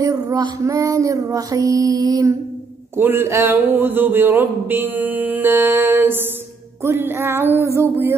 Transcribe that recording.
الرحمن الرحيم. قل أعوذ برب الناس. قل أعوذ.